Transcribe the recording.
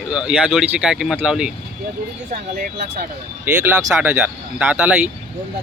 या जोडीची काय किंमत लावली? या जोडीची सांगायला 1,60,000. 1,60,000. दातालाही? दोन.